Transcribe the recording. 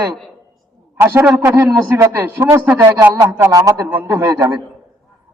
হাসরের কঠিন মুসিবতে, সমস্ত জায়গায় আল্লাহ তাআলা আমাদের বন্ধু হয়ে যাবেন।